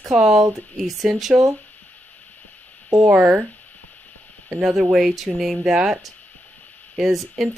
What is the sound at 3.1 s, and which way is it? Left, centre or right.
Speech, right.